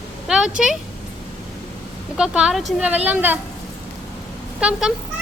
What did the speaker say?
రా వచ్చే, ఇంకో కార్ వచ్చిందిరా, వెళ్దాం రా. Come come.